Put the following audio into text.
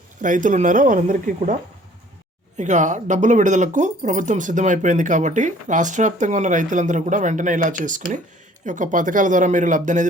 రైతులు ఉన్నారో వారందరికీ కూడా ఇక డబ్బుల విడుదలకు ప్రభుత్వం సిద్ధమైపోయింది. కాబట్టి రాష్ట్ర వ్యాప్తంగా ఉన్న రైతులందరూ కూడా వెంటనే ఇలా చేసుకుని ఈ యొక్క పథకాల ద్వారా మీరు లబ్ధి అనేది.